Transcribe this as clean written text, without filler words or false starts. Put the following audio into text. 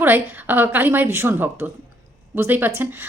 কালী মায়ের ভীষণ ভক্ত, বুঝতেই পারছেন।